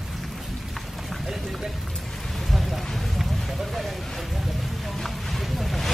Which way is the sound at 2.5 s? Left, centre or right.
Centre.